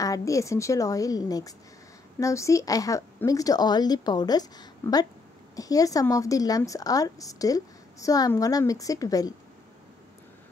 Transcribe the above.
Add the essential oil next. Now see, I have mixed all the powders, but here some of the lumps are still, so I am gonna mix it well.